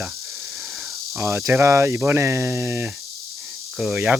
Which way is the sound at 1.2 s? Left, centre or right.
Right.